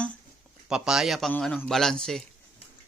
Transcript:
Papaya pang ano, balanse.